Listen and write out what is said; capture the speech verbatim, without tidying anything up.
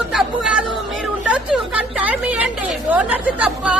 తప్పు కాదు, మీరు ఉండొచ్చు, కానీ టైం ఇవ్వండి. ఓనర్స్ తప్ప.